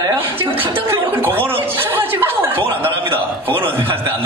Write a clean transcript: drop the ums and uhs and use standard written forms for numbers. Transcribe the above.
지금 감독님 얼굴 그거는 안 날아갑니다. 그거는 안.